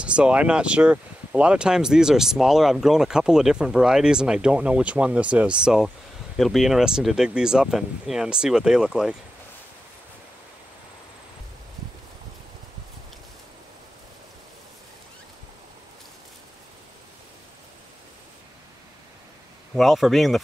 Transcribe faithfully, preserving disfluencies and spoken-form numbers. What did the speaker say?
So I'm not sure. A lot of times these are smaller. I've grown a couple of different varieties and I don't know which one this is. So it'll be interesting to dig these up and, and see what they look like. Well, for being the